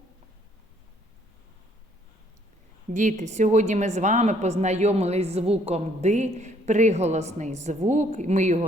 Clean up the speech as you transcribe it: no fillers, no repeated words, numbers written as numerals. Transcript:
Діти, сьогодні ми з вами познайомились з звуком Д, приголосний звук, ми його